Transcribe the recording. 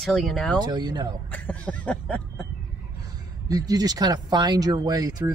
Until you know. Until you know. You just kind of find your way through.